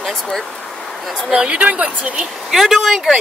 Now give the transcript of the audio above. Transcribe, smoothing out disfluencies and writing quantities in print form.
Nice work. Nice work. I know, you're doing great, sweetie. You're doing great.